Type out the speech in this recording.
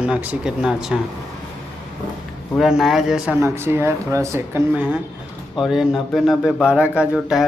नक्शी कितना अच्छा है, पूरा नया जैसा नक्शी है, थोड़ा सेकंड में है। और ये 90-90-12 का जो टायर।